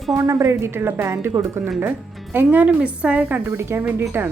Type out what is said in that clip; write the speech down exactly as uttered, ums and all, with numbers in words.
Phone number എഴുതിയിട്ടുള്ള band കൊടുക്കുന്നുണ്ട്. എങ്ങാനും മിസ്സായ കണ്ടുപിടിക്കാൻ വേണ്ടിയിട്ടാണ്.